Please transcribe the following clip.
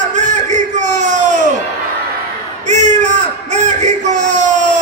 México! ¡Viva México!